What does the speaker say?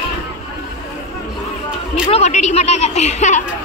நீ கூட கொட்டை அடிக்க மாட்டாங்க.